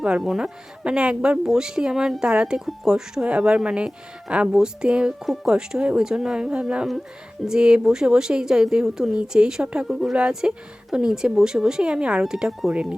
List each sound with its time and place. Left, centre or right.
0.2 s speech: centre